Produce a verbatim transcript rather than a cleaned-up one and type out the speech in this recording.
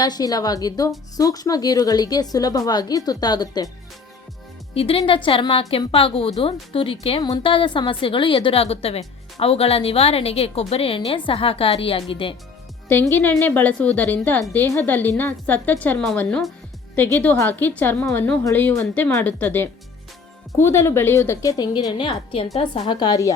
ಕ್ರಿಯಾಶೀಲವಾಗಿದ್ದು ಸೂಕ್ಷ್ಮ ಗೀರುಗಳಿಗೆ ಸುಲಭವಾಗಿ ತುತ್ತಾಗುತ್ತೆ. ಇದರಿಂದ ಚರ್ಮ ಕೆಂಪಾಗುವುದು, ತುರಿಕೆ ಮುಂತಾದ ಸಮಸ್ಯೆಗಳು ಎದುರಾಗುತ್ತವೆ. ಅವುಗಳ ನಿವಾರಣೆಗೆ ಕೊಬ್ಬರಿ ಎಣ್ಣೆ ಸಹಕಾರಿಯಾಗಿದೆ. ತೆಂಗಿನೆಣ್ಣೆ ಬಳಸುವುದರಿಂದ ದೇಹದಲ್ಲಿನ ಸತ್ತ ಚರ್ಮವನ್ನು ತೆಗೆದುಹಾಕಿ ಚರ್ಮವನ್ನು ಹೊಳೆಯುವಂತೆ ಮಾಡುತ್ತದೆ. ಕೂದಲು ಬೆಳೆಯುವುದಕ್ಕೆ ತೆಂಗಿನೆಣ್ಣೆ ಅತ್ಯಂತ ಸಹಕಾರಿಯ.